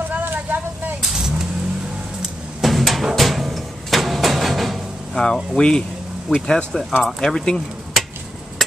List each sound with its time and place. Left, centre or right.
0.1 s vehicle: right
2.6 s music: centre
5.2 s speech: centre